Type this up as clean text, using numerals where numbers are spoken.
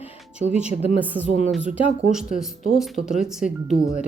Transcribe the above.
Чоловіче демисезонне взуття коштує 100-130 доларів.